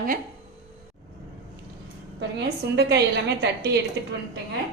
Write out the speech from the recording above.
பாருங்க, சுண்டைக்காய் எல்லாமே தட்டி எடுத்துகிட்டு வந்துட்டேங்க.